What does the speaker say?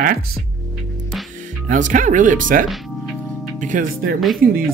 Packs. And I was kind of really upset because they're making these.